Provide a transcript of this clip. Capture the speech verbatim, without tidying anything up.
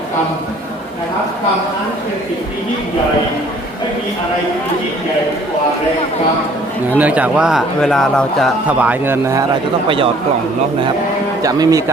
กรรมนะครับกรรมนั้นเป็นสิ่งที่ยิ่งใหญ่ ไม่มีอะไรที่ยิ่งใหญ่กว่าแรงกรรม นะเนื่องจากว่าเวลาเราจะถวายเงินนะฮะเราจะต้องไปหยอดกล่องเนาะนะครับ จะไม่มีการ